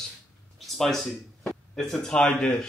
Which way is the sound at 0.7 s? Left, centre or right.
Centre.